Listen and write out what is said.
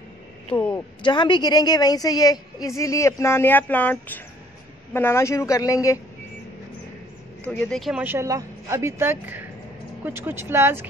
तो जहाँ भी गिरेंगे वहीं से ये इजीली अपना नया प्लांट बनाना शुरू कर लेंगे। तो ये देखिए माशाल्लाह अभी तक कुछ कुछ फ्लावर्स।